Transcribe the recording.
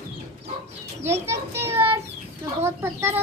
देख सकते हैं व्यूअर्स, मैं बहुत पत्थर।